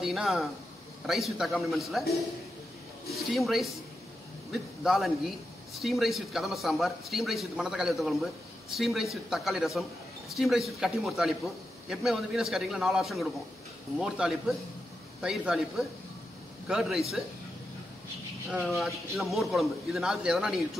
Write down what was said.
பார்த்தீங்கன்னா rice with அக்காம்பனிமெண்ட்ஸில் steam rice with dal and ghee, steam rice with Kadamba sambar, steam rice with மணத்தக்காளி வத்த குழம்பு, steam rice with தக்காளி ரசம், steam rice with கட்டி மோர் தாளிப்பு. எப்பவுமே வந்து வீனஸ் கேட்டரிங்கில் 4 ஆப்ஷன் கொடுப்போம். மோர் தாளிப்பு, தயிர் தாளிப்பு, கர்ட் ரைஸு, இல்லை மோர் குழம்பு. இது நாலு எதனா நீங்கள்.